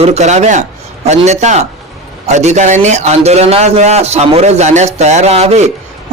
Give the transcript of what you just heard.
कराव्या, अन्यथा अधिकाऱ्यांनी आंदोलनाला सामोरं जाण्यास तयार राहावे.